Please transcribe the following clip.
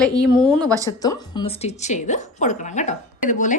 ഈ മൂന്ന് വശത്തും ഒന്ന് സ്റ്റിച്ച് ചെയ്ത് കൊടുക്കണം കേട്ടോ. ഇതുപോലെ.